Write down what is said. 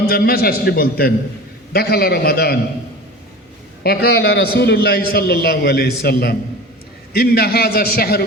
রমজান মাস আসলে বলতেন, দাখালা রমাদান ফাকালা রাসূলুল্লাহ সাল্লাল্লাহু আলাইহি সাল্লাম ইন্না হাযা শাহরু।